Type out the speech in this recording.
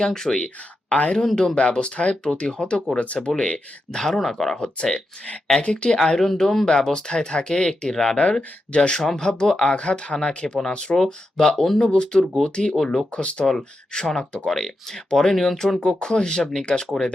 অধিকাংশই আয়রন ডোম ব্যবস্থায় প্রতিহত করেছে বলে ধারণা করা হচ্ছে। এক একটি আয়রন ডোম ব্যবস্থায় থাকে একটি রাডার, যা সম্ভাব্য আঘাত হানা ক্ষেপণাস্ত্র বা অন্য বস্তুর গতি ও লক্ষ্যস্থল শনাক্ত করে। পরে নিয়ন্ত্রণ কক্ষ হিসাব নিকাশ করে।